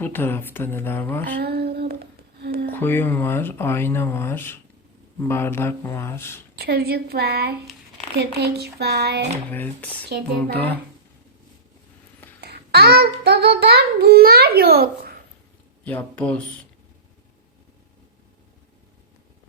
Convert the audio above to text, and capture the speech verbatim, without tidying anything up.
Bu tarafta neler var? Koyun var, ayna var, bardak var. Çocuk var. Köpek var. Evet. Burada Kedi var. Aa baba bak bunlar yok. Yapboz.